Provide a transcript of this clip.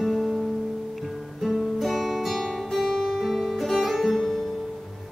(no speech)